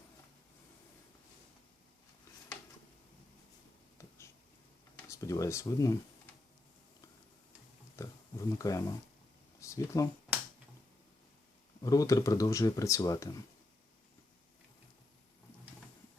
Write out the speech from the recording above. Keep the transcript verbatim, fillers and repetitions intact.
Так, сподіваюсь, видно. Так, вимикаємо світло. Роутер продовжує працювати.